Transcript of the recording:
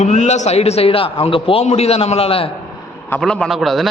ஃபுல்லாக சைடு சைடாக அங்கே போக முடியுதா நம்மளால்? அப்படிலாம் பண்ணக்கூடாது. என்ன?